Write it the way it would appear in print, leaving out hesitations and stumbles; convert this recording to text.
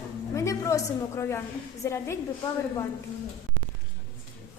Ми не просимо кров'янку, зарядить би павербанки.